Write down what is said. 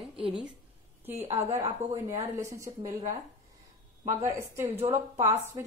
Aries, कि अगर आपको कोई नया रिलेशनशिप मिल रहा है, मगर स्टिल जो लोग पास्ट में।